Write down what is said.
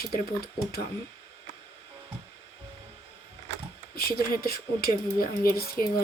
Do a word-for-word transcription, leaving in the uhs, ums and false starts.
Się trochę poduczam. Się trochę też uczę w ogóle angielskiego.